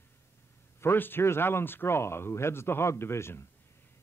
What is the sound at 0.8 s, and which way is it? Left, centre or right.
Speech, left.